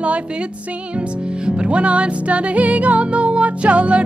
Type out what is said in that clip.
Life, it seems. But when I'm standing on the watch alert.